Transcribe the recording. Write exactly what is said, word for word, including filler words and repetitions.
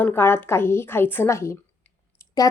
काळात काहीही खायचं नाही. त्या.